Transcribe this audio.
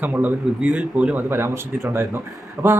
റിവ്യൂവിൽ പോലും അത് പരാമർശിച്ചിട്ടുണ്ടായിരുന്നു. അപ്പോൾ